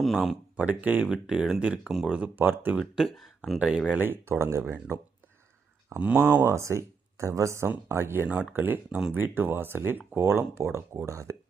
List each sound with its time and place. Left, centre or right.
0.0 s speech: centre
0.5 s speech: right
1.1 s speech: centre; by 2.7 s right
2.7 s speech: centre
3.6 s speech: centre
3.9 s speech: right
6.0 s speech: centre
6.4 s speech: right